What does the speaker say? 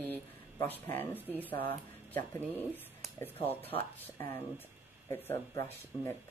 Brush pens. These are Japanese. It's called Touch and it's a brush nib.